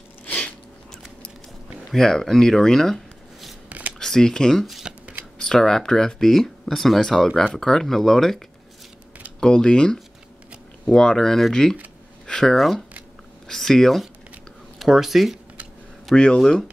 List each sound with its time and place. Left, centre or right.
1.9 s speech: centre
3.6 s shuffling cards: right
4.0 s speech: centre
4.9 s shuffling cards: centre
5.4 s speech: centre
9.4 s speech: centre
12.3 s a sound: centre
12.5 s speech: centre
14.8 s speech: centre
16.2 s speech: centre